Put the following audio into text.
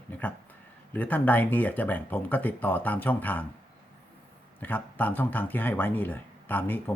นะครับ หรือท่านใดมีอยากจะแบ่งผมก็ติดต่อตามช่องทาง นะครับ ตามช่องทางที่ให้ไว้นี่เลย ตามนี้ผม